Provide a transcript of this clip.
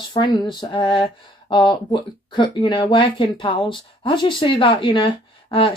friends or, you know, working pals. I just see that, you know,